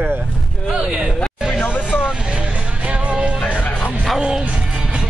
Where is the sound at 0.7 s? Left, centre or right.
Centre.